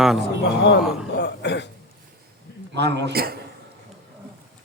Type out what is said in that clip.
মানুষ।